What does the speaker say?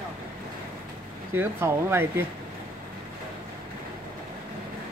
ซื้อกับข้าวมาไว้ติ